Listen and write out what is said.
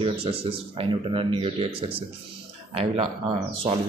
X axis, 5 Newton at negative x axis. I will solve.